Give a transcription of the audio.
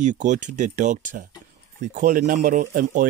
You go to the doctor. We call a number of or